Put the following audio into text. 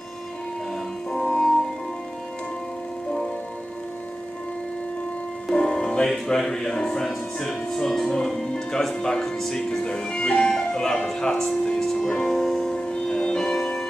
When Lady Gregory and her friends would sit at the front, no, the guys at the back couldn't see because they're really elaborate hats that they used to wear.